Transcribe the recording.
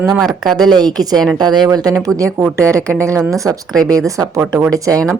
ഒന്ന് മറക്കാതെ ലൈക്ക് ചെയ്യണം കേട്ടോ. അതേപോലെ തന്നെ പുതിയ കൂട്ടുകാരൊക്കെ ഉണ്ടെങ്കിൽ ഒന്ന് സബ്സ്ക്രൈബ് ചെയ്ത് സപ്പോർട്ട് കൂടി ചെയ്യണം.